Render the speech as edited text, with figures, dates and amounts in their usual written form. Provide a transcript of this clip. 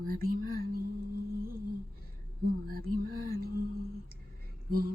ಅಭಿಮಾನಿ, ಓ ಅಭಿಮಾನಿ.